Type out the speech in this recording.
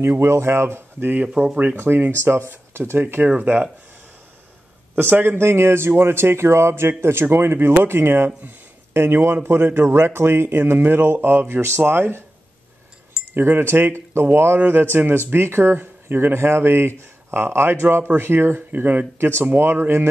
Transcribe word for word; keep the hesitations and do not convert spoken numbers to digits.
You will have the appropriate cleaning stuff to take care of that. The second thing is you want to take your object that you're going to be looking at and you want to put it directly in the middle of your slide. You're going to take the water that's in this beaker. You're going to have a uh, eyedropper here. You're going to get some water in there.